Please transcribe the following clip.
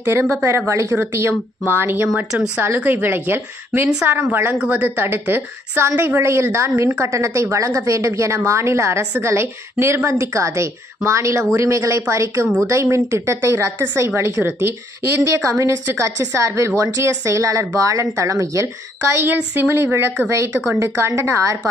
திரும்ப பெற வலியுறுத்தியும் மானியம் மற்றும் சலுகை விலையில் மின்சாரம் வழங்குவது தடுத்து சந்தை விலையில்தான் மின் கட்டணத்தை வழங்க வேண்டும் என மாநில அரசுகளை நிர்பந்திக்காதே, மாநில உரிமைகளை பறிக்கும் உதய் மின் திட்டத்தை ரத்து செய் வலியுறுத்தி இந்திய கம்யூனிஸ்ட் கட்சி சார்பில் ஒன்றிய செயலாளர் பாலன் தலைமையில் கையில் சிமிலி விளக்கு வைத்துக் கொண்டு கண்டன ஆர்ப்பாட்டம்.